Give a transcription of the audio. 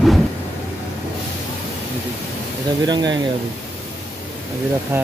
ये सभी रंगाएंगे अभी, अभी रखा।